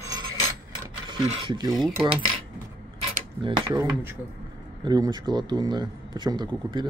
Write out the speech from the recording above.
Щипчики, лупа. Ни о чем. Рюмочка. Рюмочка латунная. Почем такую купили?